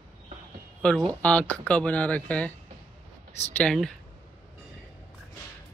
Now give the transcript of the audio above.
और वो आँख का बना रखा है स्टैंड।